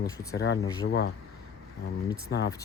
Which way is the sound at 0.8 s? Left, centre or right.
Left.